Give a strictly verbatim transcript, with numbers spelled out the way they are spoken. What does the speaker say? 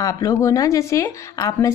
आप लोग हो ना, जैसे आप में।